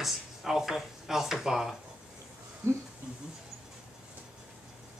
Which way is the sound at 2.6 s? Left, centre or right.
Right.